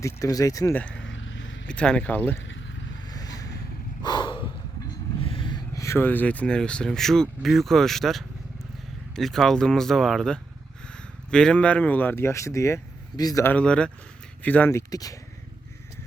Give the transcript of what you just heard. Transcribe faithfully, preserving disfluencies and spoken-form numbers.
Diktim zeytin de bir tane kaldı. Şöyle zeytinleri göstereyim. Şu büyük ağaçlar ilk aldığımızda vardı. Verim vermiyorlardı yaşlı diye. Biz de arılara fidan diktik.